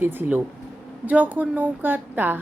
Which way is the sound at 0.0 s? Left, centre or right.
Right.